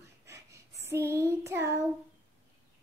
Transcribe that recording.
Sito.